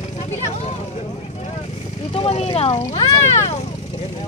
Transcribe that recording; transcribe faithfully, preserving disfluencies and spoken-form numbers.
Dito malinaw. Wow!